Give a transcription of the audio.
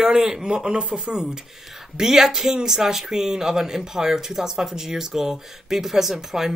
Barely enough for food. Be a king slash queen of an empire 2,500 years ago. Be president, prime.